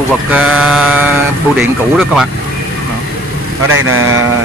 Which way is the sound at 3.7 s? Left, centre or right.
Right.